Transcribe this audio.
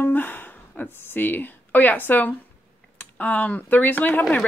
Let's see. Oh yeah, so the reason I have my